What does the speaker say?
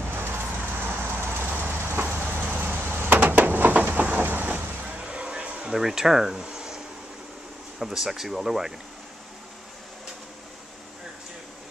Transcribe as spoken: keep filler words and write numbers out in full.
The return of the sexy welder wagon.